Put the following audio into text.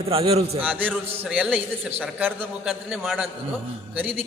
ಅದೇ ರೂಲ್ಸ್. ಅದೇ rules sir, ಎಲ್ಲ ಇದೆ ಸರ್. ಸರ್ಕಾರದ ಮುಖಾಂತರನೇ ಮಾಡೋಂಥದ್ದು ಖರೀದಿ.